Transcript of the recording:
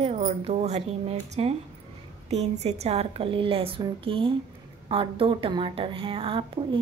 और 2 हरी मिर्च हैं, 3 से 4 कली लहसुन की हैं और 2 टमाटर हैं। आप